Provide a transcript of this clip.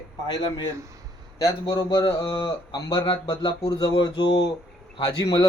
पाहायला मिळेल. त्याचबरोबर अंबरनाथ बदलापूरजवळ जो हाजी मलंग.